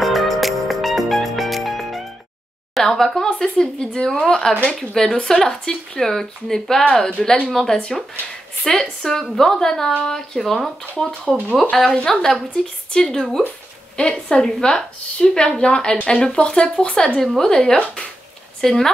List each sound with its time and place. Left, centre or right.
0.0 s music: centre
2.8 s speech: centre
6.8 s a woman's voice: centre
11.7 s a woman's voice: centre
17.2 s speech: centre